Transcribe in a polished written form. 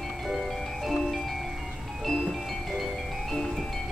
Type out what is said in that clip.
(no speech)